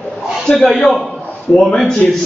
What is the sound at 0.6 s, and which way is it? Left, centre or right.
Speech, centre.